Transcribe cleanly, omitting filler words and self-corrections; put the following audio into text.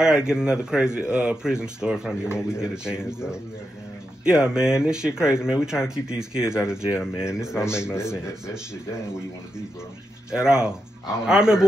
I gotta get another crazy prison story from you when we get a chance, though. Yeah, man, this shit crazy, man. We trying to keep these kids out of jail, man. This don't make no sense. That shit, that ain't where you want to be, bro. At all. I remember.